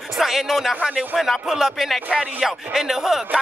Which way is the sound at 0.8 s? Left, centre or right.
Centre.